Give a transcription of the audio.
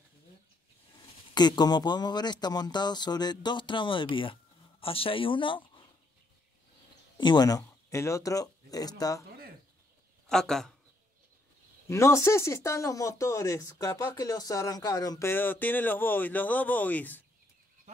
Que como podemos ver está montado sobre dos tramos de vía. Allá hay uno y bueno, el otro está acá. No sé si están los motores, capaz que los arrancaron, pero tienen los bogies, los dos bogies.